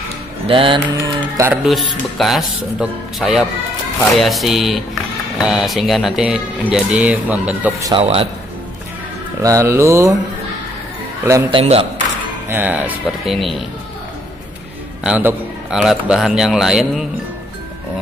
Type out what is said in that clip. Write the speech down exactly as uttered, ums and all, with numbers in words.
Dan kardus bekas untuk sayap variasi, eh, sehingga nanti menjadi membentuk pesawat. Lalu lem tembak ya, seperti ini. Nah, untuk alat bahan yang lain.